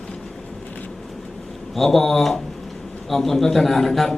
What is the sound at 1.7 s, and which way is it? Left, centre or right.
A man's voice, centre.